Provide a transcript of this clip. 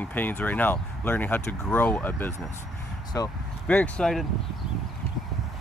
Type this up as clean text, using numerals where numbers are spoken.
Pains right now, learning how to grow a business. So very excited.